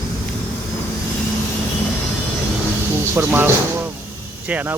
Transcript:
ઉપર માળખું છે એના.